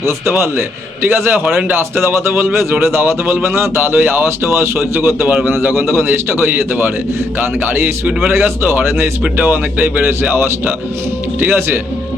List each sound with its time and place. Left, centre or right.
0.0 s speech: right